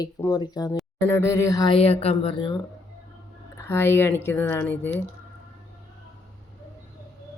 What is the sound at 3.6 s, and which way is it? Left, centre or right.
Speech, centre.